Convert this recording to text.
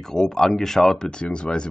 Grob angeschaut bzw.